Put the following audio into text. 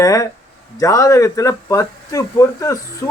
ஜாதகத்தில் 10 பொருத்தம்.